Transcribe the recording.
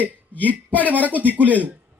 ఇప్పటి వరకు దిక్కు లేదు.